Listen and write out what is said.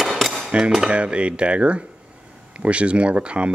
And we have a dagger, which is more of a